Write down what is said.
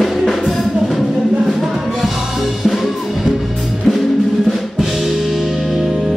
Ti prego, non mi andare.